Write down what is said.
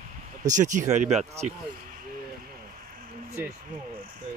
Все, тихо, ребят, тихо. Здесь, ну,